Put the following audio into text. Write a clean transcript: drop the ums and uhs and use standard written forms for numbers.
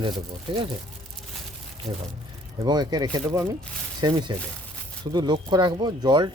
দেবো, ঠিক আছে, এভাবে। এবং একে রেখে দেবো আমি সেমি শেডে। শুধু লক্ষ্য রাখবো জল।